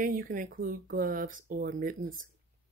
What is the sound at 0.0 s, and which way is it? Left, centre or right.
Speech, right.